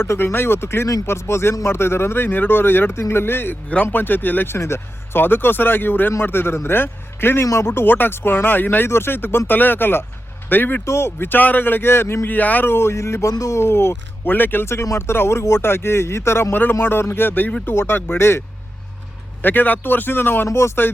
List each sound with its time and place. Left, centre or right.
0.0 s speech: left
7.4 s speech: left
7.7 s a man's voice: left
20.5 s speech: left